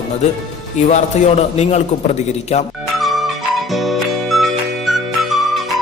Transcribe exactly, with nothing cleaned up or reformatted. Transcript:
ഈ വാർത്തയോട് നിങ്ങൾക്കും പ്രതികരിക്കാം.